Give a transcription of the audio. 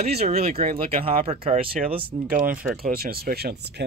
These are really great looking hopper cars here. Let's go in for a closer inspection of this pin.